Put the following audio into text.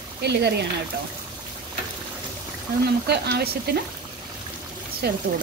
എല്ലുകറിയാണ് കേട്ടോ. അത് നമുക്ക് ആവശ്യത്തിന് ചേർത്ത് കൊടുക്കാം.